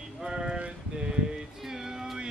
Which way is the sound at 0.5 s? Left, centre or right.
Right.